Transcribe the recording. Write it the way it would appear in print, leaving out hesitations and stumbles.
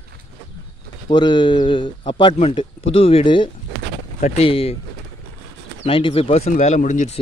ஒரு அப்பார்ட்மெண்ட்டு, புது வீடு கட்டி 95% வேலை முடிஞ்சிடுச்சு.